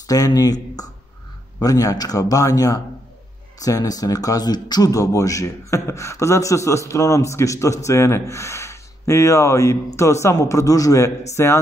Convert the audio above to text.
Trstenik, Vrnjačka Banja, cene se ne kazuju, čudo Božje. Pa zato što su astronomske što cene. I jao, i to samo produžuje seanse.